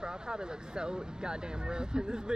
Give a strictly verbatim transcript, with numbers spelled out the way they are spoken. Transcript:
Bro, I probably look so goddamn rough in this video.